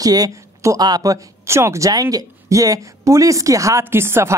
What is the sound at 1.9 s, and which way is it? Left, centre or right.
A woman's voice, right.